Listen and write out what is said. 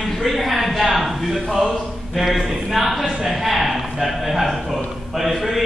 You bring your hand down to do the pose, it's not just the hand that has a pose, but it's really